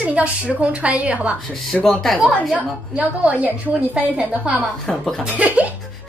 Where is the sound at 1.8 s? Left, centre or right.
Centre.